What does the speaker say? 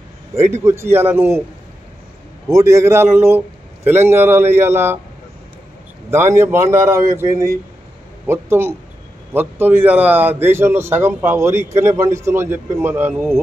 బయటకు వచ్చి ఇవాళ నువ్వు కోటి ఎకరాలలో తెలంగాణలో ఇవాళ ధాన్య భాండారం అయిపోయింది. మొత్తం ఇది అలా దేశంలో సగం వరి ఇక్కడనే పండిస్తున్నావు అని చెప్పి మన నువ్వు.